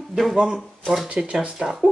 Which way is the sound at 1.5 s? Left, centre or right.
Centre.